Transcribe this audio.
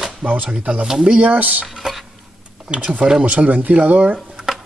Vamos a quitar las bombillas, enchufaremos el ventilador.